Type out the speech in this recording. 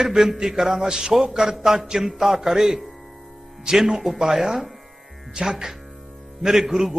بینتی کراں گا، سو کرتا چنتا کرے جیہنوں اپایا جگ۔ میرے گرو۔